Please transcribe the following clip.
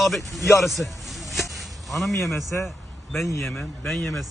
Abi yarısı. Hanım yemese ben yiyemem. Ben yemesem.